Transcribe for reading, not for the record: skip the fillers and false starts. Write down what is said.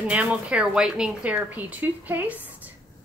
Enamelcare Whitening Therapy Toothpaste.